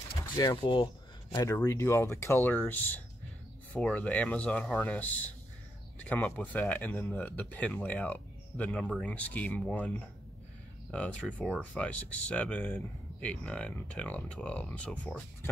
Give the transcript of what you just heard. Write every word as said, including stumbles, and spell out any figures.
Example, I had to redo all the colors for the Amazon harness to come up with that, and then the, the pin layout, the numbering scheme one, uh, three, four, five, six, seven, eight, nine, ten, eleven, twelve, and so forth.